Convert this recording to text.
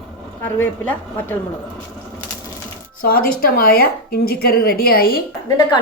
കറിവേപ്പില, വറ്റൽമുളക്. സ്വാദിഷ്ടമായ ഇഞ്ചിക്കറി റെഡിയായി. ഇതിന്റെ.